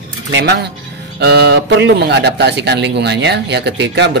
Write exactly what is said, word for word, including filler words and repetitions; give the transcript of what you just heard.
Memang e, perlu mengadaptasikan lingkungannya ya ketika.